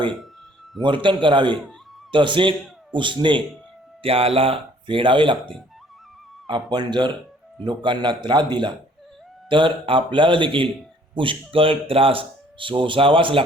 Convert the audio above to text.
वर्तन करावे तसेच उसने त्याला फेडावे लागते. आपण जर लोकांना त्रास दिला तर आपल्याला देखील पुष्कळ त्रास सोसावाच लागतो.